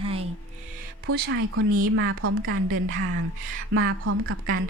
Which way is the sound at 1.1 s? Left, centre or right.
Right.